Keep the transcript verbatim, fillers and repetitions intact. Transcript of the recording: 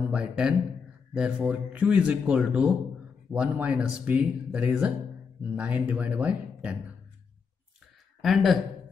By ten. Therefore Q is equal to one minus P, that is nine divided by ten. And.